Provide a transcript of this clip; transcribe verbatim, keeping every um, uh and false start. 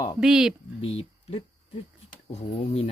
บีบ บีบลึดลึดโอ้โหมี